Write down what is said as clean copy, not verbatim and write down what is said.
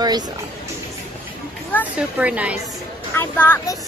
Is super nice. I bought this.